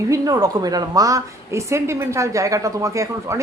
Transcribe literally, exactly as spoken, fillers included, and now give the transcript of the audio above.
বিভিন্ন রকমের। আর মা এই সেন্টিমেন্টাল জায়গাটা তোমাকে এখন অনেক।